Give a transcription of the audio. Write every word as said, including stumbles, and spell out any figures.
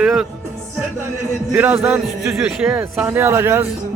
Birazdan stüdyo şeye sahneye alacağız.